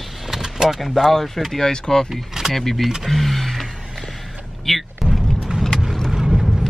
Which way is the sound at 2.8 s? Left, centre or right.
Centre.